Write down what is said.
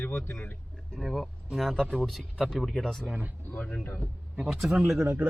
ഇനിയിപ്പോ ഞാൻ തപ്പി പിടിക്കട്ടെ അസ്ലമിനെ. കുറച്ച് ഫ്രണ്ടിലേക്ക് ഇടാ.